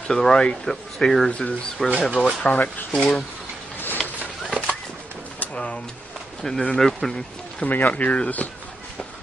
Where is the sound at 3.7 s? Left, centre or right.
Left.